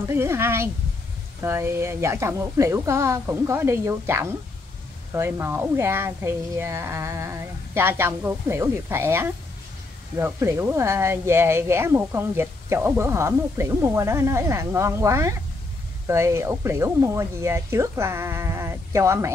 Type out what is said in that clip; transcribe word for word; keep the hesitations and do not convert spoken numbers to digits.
Thứ hai rồi vợ chồng Út Liễu có cũng có đi vô chổng, rồi mổ ra thì à, cha chồng của Út Liễu thì khỏe. Rồi Út Liễu à, về ghé mua con vịt chỗ bữa hổm Út Liễu mua đó, nói là ngon quá. Rồi Út Liễu mua gì trước là cho mẹ.